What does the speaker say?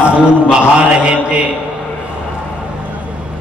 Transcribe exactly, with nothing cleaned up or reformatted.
खून बहा रहे थे।